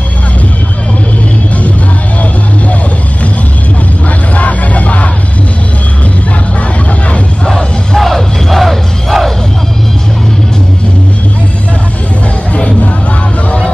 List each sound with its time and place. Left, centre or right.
4.4 s music: left
7.4 s music: centre
8.0 s music: centre
12.5 s music: left